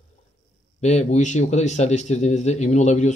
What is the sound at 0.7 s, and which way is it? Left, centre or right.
Speech, left.